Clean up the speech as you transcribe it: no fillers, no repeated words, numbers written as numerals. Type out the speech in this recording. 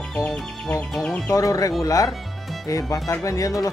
Con un toro regular, va a estar vendiendo los